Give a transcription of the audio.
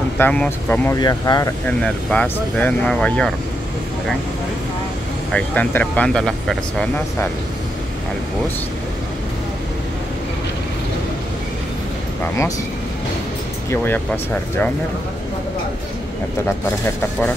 Presentamos cómo viajar en el bus de Nueva York. Miren, ahí están trepando a las personas al bus. Vamos. Aquí voy a pasar yo, miren. Meto la tarjeta por